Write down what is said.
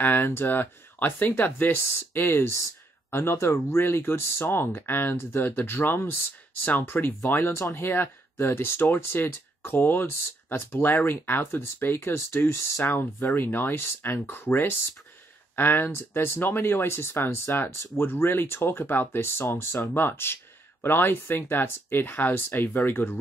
And I think that this is another really good song, and the drums sound pretty violent on here. The distorted chords that's blaring out through the speakers do sound very nice and crisp. And there's not many Oasis fans that would really talk about this song so much, but I think that it has a very good